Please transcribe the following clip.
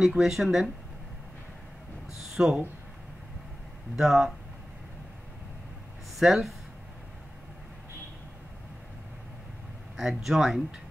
Equation then. So the self adjoint.